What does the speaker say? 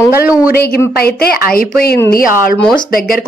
పొంగల్ ఊరేగింపు అయితే అయిపోయింది, ఆల్మోస్ట్ దగ్గరకు.